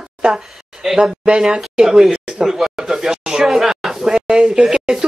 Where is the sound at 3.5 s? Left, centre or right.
Centre.